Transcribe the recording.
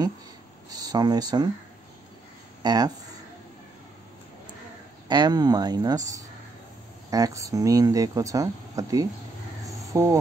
Summation F M minus X mean दिएको छ कति?